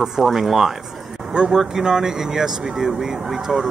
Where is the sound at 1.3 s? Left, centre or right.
Centre.